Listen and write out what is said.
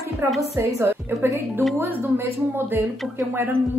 Aqui pra vocês, ó, eu peguei duas do mesmo modelo, porque uma era minha.